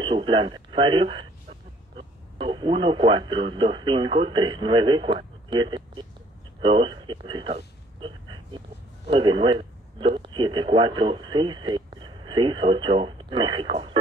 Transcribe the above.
Su plan tarifario 142539472 en los Estados Unidos y 992746668 en México.